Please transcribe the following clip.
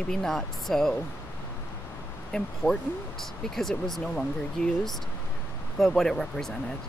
Maybe not so important because it was no longer used, but what it represented.